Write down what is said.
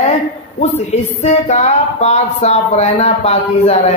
उस हिस्से का पाक साफ रहना, पाकीज़ा रहना।